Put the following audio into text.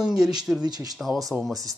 Geliştirdiği çeşitli hava savunma sistemleri.